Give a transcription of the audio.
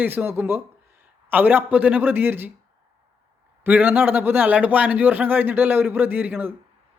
Case നോക്കുമ്പോൾ അവരപ്പം തന്നെ പ്രതികരിച്ച്. പീഡനം നടന്നപ്പോൾ തന്നെ, അല്ലാണ്ട് 15 വർഷം കഴിഞ്ഞിട്ടല്ല അവർ പ്രതികരിക്കണത്.